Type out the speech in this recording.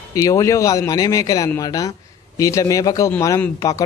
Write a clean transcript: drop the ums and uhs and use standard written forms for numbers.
ఎవలియో కాదు, మనే మేకలే అనమాట. ఇట్లా మేపక మనం పక్క.